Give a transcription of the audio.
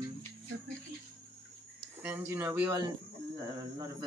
And you know, we all, a lot of